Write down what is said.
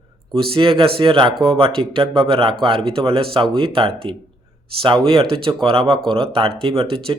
গুছিয়ে গাছিয়ে রাখো বা ঠিকঠাকভাবে রাখো আরবিতে বলে সাউই তারতিব। সাউই অর্থ হচ্ছে করা বা করো, তারতিব অর্থ হচ্ছে।